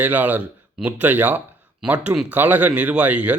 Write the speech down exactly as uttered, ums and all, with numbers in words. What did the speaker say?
செயலாளர் முத்தையா மற்றும் கழக நிர்வாகிகள்.